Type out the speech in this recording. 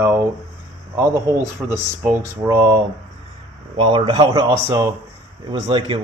Out. All the holes for the spokes were all wallered out also. It was like it